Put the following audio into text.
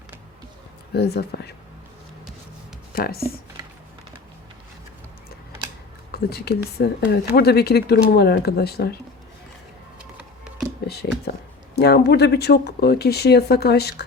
Ve zafer. Ters. Kılıç ikilisi. Evet, burada bir ikilik durumu var arkadaşlar. Ve şeytan. Yani burada birçok kişi yasak aşk.